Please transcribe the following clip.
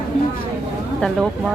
ตลกบ่